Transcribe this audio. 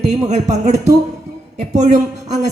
ടീമുകൾ പങ്കെടുത്തു. എപ്പോഴും അങ്ങ്.